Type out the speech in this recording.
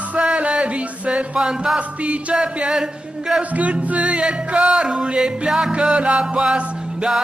Vasele vise fantastice pierd, greu scârțâie carul, ei pleacă la pas, dar.